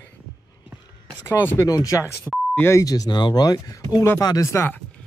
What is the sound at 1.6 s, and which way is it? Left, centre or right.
Speech, left.